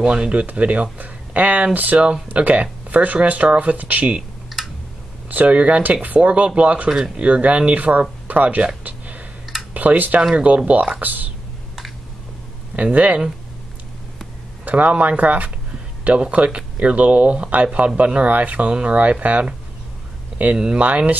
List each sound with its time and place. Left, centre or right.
0.0 s speech: right
4.5 s tick: centre
5.3 s speech: right
8.8 s a sound: right
9.8 s speech: right
10.3 s speech: right
12.7 s speech: right
14.6 s speech: right
16.4 s speech: right
20.5 s speech: centre
20.8 s speech: right